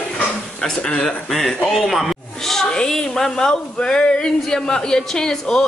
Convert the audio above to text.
That's the end of that, man. Oh my. Shame, my mouth burns. Your chin is all.